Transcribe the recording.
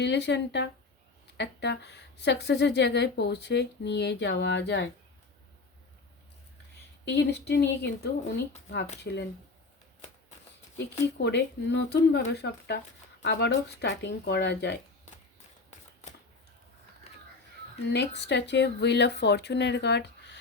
রিলেশনটা একটা সাকসেসের জায়গায় পৌঁছে নিয়ে যাওয়া যায়। এই জিনিসটি নিয়ে কিন্তু উনি ভাবছিলেন যে কী করে নতুনভাবে সবটা আবারও স্টার্টিং করা যায়। নেক্সট আছে হুইল অফ ফরচুনের কার্ড।